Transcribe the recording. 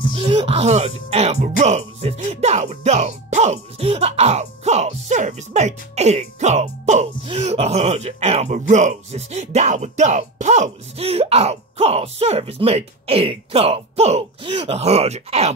100 amber roses, die with dog pose. I'll call service, make income folks. 100 amber roses, die with dog pose. I'll call service, make income folks. 100 amber.